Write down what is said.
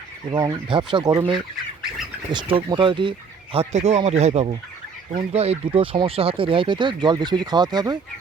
এবং ভ্যাবসা গরমে স্ট্রোক মোটামুটি হাত থেকেও আমরা রেহাই পাবো। তো বন্ধুরা, এই দুটো সমস্যার হাতে রেহাই পেতে জল বেশি বেশি খাওয়াতে হবে।